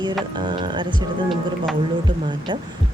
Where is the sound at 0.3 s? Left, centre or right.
Centre.